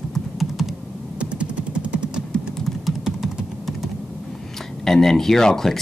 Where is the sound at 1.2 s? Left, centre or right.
Right.